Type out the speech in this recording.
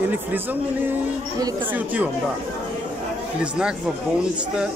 Или влизам, или си отивам, да. Влизнах в болницата.